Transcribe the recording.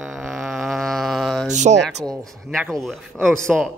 Salt. Naclithe. Oh, salt.